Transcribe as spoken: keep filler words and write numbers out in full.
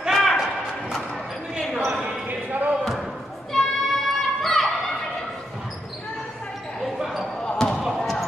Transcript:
In the game, girls.